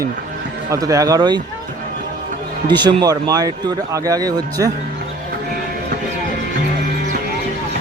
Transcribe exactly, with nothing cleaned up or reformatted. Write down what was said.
অর্থাৎ এগারোই ডিসেম্বর, মা একটু আগে আগে হচ্ছে।